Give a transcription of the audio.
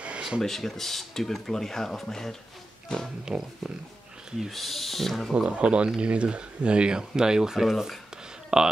Somebody should get this stupid bloody hat off my head. Hold on. You son of a Hold on, hold on. You need to. There you go. Now you look. How do I look?